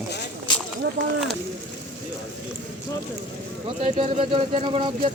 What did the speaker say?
74 78 93 99 11.